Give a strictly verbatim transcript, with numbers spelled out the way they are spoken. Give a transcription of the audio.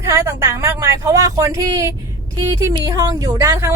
ค้าต่างๆ มากมาย เพราะว่าคนที่ที่ที่มีห้องอยู่ด้านข้าง